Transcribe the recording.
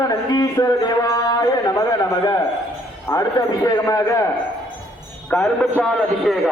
நந்தீஸ்வர தேவாய நமக நமக. அடுத்த அபிஷேகமாக கரும்பு பால் அபிஷேகம்.